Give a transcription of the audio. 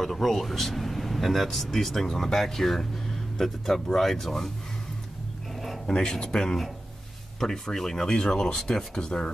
The rollers, and that's these things on the back here that the tub rides on, and they should spin pretty freely. Now these are a little stiff because they're